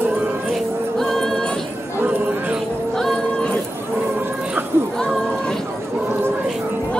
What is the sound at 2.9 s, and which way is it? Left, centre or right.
Music, centre.